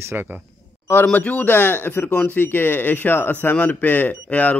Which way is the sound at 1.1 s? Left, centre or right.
Left.